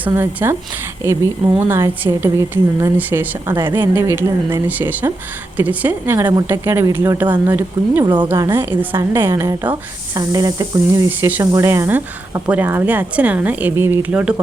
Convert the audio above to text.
എന്ന് വെച്ചാൽ എബി 3 ആഴ്ചയായിട്ട് വീട്ടിൽ നിന്നതിന് ശേഷം, അതായത് എന്റെ വീട്ടിൽ നിന്നതിന് ശേഷം തിരിച്ച് ഞങ്ങളുടെ മുട്ടക്കയുടെ വീട്ടിലോട്ട് വന്നൊരു കുഞ്ഞു വ്ളോഗാണ് ഇത്. സൺഡേ ആണ് കേട്ടോ. സൺഡേയിലത്തെ കുഞ്ഞു വിശേഷം കൂടെയാണ്. അപ്പോൾ രാവിലെ അച്ഛനാണ് എബിയെ വീട്ടിലോട്ട്.